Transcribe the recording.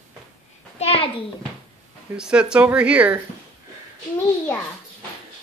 Daddy. Who sits over here? Mia.